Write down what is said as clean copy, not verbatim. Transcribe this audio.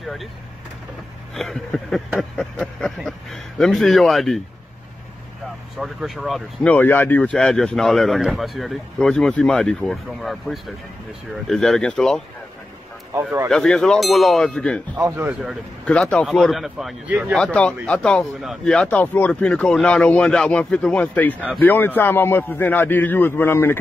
Let me see your ID. Sergeant Christian Rogers. No, your ID with your address and all that on there. My CRD. So what you want to see my ID for? You're filming our police station. Is that against the law? That's against the law? What law is against? Because I thought Florida. I thought Florida Penal Code 901.151 states the only time I must present ID to you is when I'm in the